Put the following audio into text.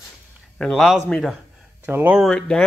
And allows me to lower it down.